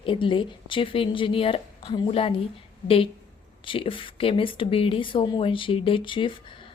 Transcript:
Edle, chief engineer Mulani, chief chemist BD. Somvanshi, chief.